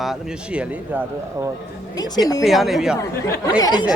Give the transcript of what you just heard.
အဲ့လိုမျိုးရှိရလေဒါဟိုအဖေကနေပြီးတော့အိတ်